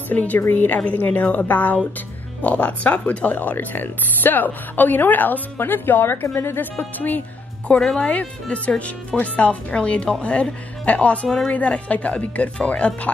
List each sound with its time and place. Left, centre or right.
0.1 s speech: left
0.7 s speech: left
3.3 s speech: left
6.2 s a woman's voice: left
6.8 s speech: left
8.0 s speech: left